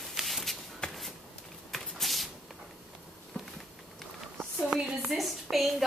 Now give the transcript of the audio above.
So we resist paying.